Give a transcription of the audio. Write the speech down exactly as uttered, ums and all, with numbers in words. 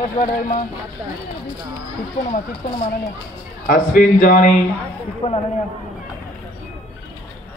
Kick பண்ணுமா, kick பண்ணுமா Ananya. Ashwin Johnny. Kick பண்ணு அனன்யா.